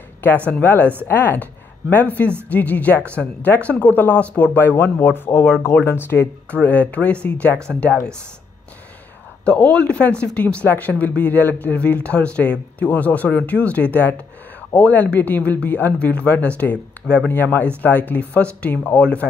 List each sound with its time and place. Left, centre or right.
0.5 s speech: left
6.6 s speech: centre
9.4 s speech: centre